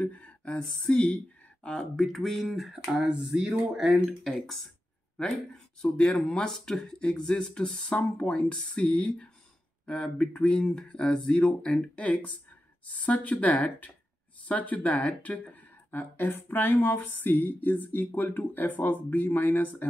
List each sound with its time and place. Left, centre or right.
0.0 s a sound: left
0.6 s speech: centre
2.0 s speech: centre
4.2 s speech: centre
5.8 s speech: centre; by 19.9 s left